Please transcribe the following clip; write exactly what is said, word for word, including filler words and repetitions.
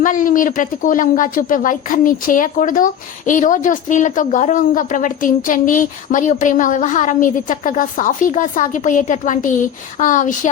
మిమ్మల్ని మీరు ప్రతికూలంగా చూపే వైఖరిని చేయకూడదు. ఈ రోజు స్త్రీలతో గౌరవంగా ప్రవర్తించండి మరియు ప్రేమ వ్యవహారం మీది చక్కగా సాఫీగా సాగిపోయేటటువంటి ఆ, విషయాలు.